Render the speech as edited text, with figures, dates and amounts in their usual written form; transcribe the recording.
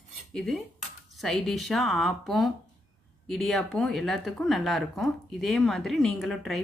இது சைடிஷ்ஷாக ஆப்பம், இடியாப்பம் எல்லாத்துக்கும் நல்லாயிருக்கும். இதே மாதிரி நீங்களும் ட்ரை.